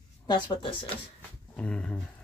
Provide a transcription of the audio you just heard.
That's what this is. Mm-hmm.